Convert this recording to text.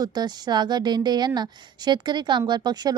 उत्तर सागर ढेंडे यांना शेतकरी कामगार पक्ष.